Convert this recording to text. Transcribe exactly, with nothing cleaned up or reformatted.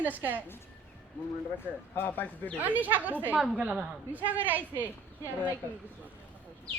হ্যাঁ পাইছি দুইটা। নিশা করছে, নিশা করে আইছে, খেয়াল নাই কোনো কিছু।